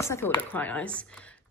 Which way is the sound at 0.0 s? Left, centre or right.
Centre.